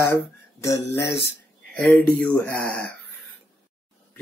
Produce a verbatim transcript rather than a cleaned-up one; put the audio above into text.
The less head you have.